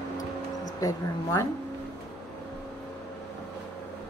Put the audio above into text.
This is bedroom 1.